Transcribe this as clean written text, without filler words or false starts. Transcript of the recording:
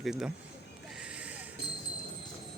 చూపిద్దాం.